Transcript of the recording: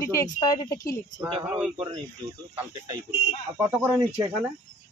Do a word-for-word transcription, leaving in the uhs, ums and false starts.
Expire, এটা কি লিখছে? ওটা এখনো ওই করেনি, যেহেতু কালকেরটাই করেছে। আর কত করে নিচ্ছে এখানে?